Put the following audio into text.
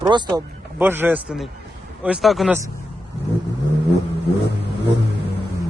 Просто божественний. Ось так у нас.